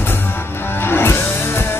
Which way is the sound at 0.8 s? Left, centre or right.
Left.